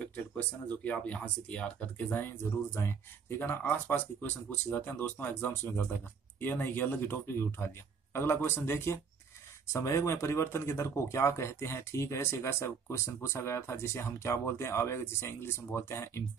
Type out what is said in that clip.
Expected question है जो कि आप यहाँ से तैयार करके जाएं, जरूर जाएं, ठीक है ना। आसपास के क्वेश्चन पूछे जाते हैं दोस्तों एग्जाम्स में ज्यादातर, ये नहीं कि अलग ही टॉपिक ही उठा लिया। अगला क्वेश्चन देखिए, संवेग में परिवर्तन की दर को क्या कहते हैं? ठीक ऐसे कैसा क्वेश्चन पूछा गया था जिसे हम क्या बोलते हैं? आवेग, जिसे इंग्लिश में बोलते हैं।